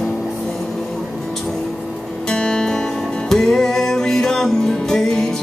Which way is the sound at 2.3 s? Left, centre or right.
Centre.